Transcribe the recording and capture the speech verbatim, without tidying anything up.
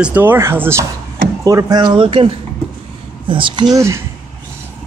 This door, how's this quarter panel looking? That's good.